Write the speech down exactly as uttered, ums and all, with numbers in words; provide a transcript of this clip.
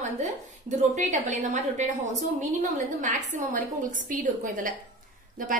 வந்து இது ரொட்டேட்டபிள், இந்த மாதிரி ரொட்டேட் ஆகும். ஸோ மினிமம்ல இருந்து மேக்ஸிமம் வரைக்கும் உங்களுக்கு ஸ்பீடு இருக்கும் இதுல. இந்த.